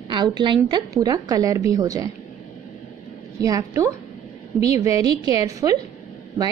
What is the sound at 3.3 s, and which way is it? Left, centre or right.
A woman's voice, centre.